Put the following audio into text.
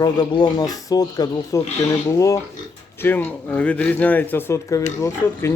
Правда, була в нас сотка, двохсотки не було. Чим відрізняється сотка від двохсотки?